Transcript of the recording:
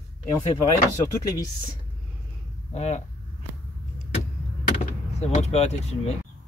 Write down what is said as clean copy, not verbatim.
Et on fait pareil sur toutes les vis. Voilà. C'est bon, tu peux arrêter de filmer.